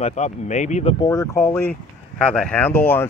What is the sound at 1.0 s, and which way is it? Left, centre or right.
Speech, centre.